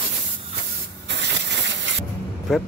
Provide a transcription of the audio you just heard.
Prep.